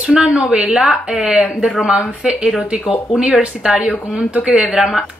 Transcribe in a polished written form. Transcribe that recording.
Es una novela de romance erótico universitario con un toque de drama.